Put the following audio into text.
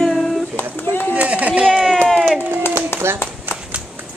Say happy birthday. Yay! Clap.